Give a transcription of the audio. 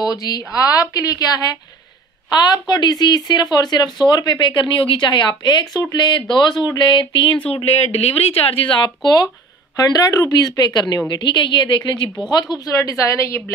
जी आपके लिए क्या है, आपको डीसी सिर्फ और सिर्फ 100 रुपये पे करनी होगी, चाहे आप एक सूट लें, दो सूट लें, तीन सूट लें, डिलीवरी चार्जेस आपको 100 रुपीज़ पे करने होंगे, ठीक है। ये देख लें जी, बहुत खूबसूरत डिज़ाइन है ये।